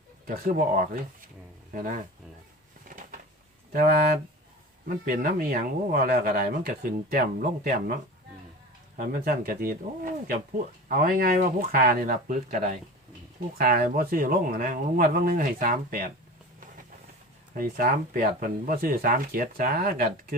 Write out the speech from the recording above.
ก็คือบ่ออกเลย นะ แต่ว่ามันเป็นน้ำอีหยังบ่ว่าแล้วก็ได้มันก็ขึ้นแต้มลงแต้มเนาะ คันมันสั้นกะทีโอ้ยกับผู้เอาง่ายๆว่าผู้ขานี่ล่ะปึกก็ได้ ผู้ขาบ่ซื้อลงอะนะงวดวันหนึงให้38ให้38เพิ่นบ่ซื้อ37ซะก็คือ